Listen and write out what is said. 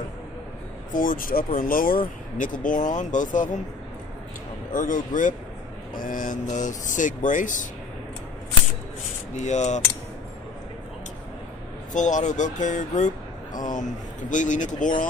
Forged upper and lower, nickel boron, both of them. Ergo grip and the SIG brace. The full auto bolt carrier group, completely nickel boron.